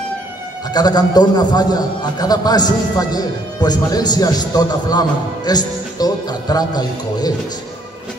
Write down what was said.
A cada cantó una falla, a cada pas un faller, pues València és tota flama, és tota traca i coets.